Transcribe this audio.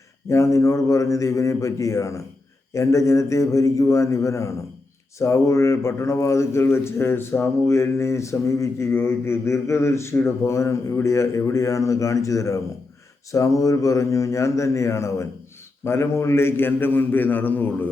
ഞാൻ നിന്നോട് പറഞ്ഞത് ഇവനെ പറ്റിയാണ്. എന്റെ ജനത്തെ ഭരിക്കുവാൻ ഇവനാണ്. സാവൂൾ പട്ടണവാതിൽക്കൽ വെച്ച് സാമുവേലിനെ സമീപിച്ച് ചോദിച്ചു, ദീർഘദർശിയുടെ ഭവനം എവിടെയാണെന്ന് കാണിച്ചു തരാമോ? സാമുവേൽ പറഞ്ഞു, ഞാൻ തന്നെയാണവൻ. മലമുകളിലേക്ക് എന്റെ മുൻപേ നടന്നുകൊള്ളുക.